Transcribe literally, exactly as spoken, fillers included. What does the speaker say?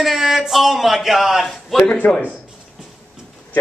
Minutes. Oh my God. Different choice.